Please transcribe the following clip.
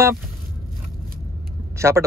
आप शापर।